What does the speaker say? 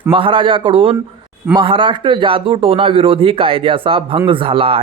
महाराजाकडून महाराष्ट्र जादूटोणा विरोधी कायद्याचा भंग झाला.